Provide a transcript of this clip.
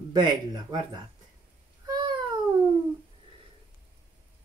Bella, guardate. Oh.